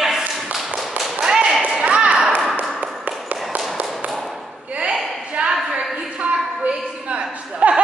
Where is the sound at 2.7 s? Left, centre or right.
Right.